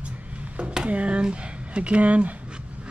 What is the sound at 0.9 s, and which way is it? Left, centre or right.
Speech, right.